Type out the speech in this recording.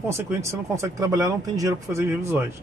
Consequente, você não consegue trabalhar, não tem dinheiro para fazer as revisões.